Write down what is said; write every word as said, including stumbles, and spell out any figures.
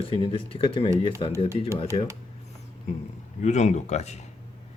수 있는데 스티커 때문에 AS 안 돼요. 떼지 마세요. 음, 요 정도까지.